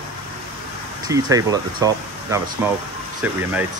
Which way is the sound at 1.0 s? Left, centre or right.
Centre.